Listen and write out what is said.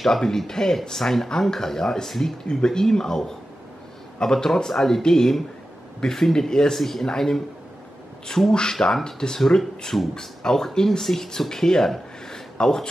Stabilität, sein Anker, ja, es liegt über ihm auch. Aber trotz alledem befindet er sich in einem Zustand des Rückzugs, auch in sich zu kehren, auch.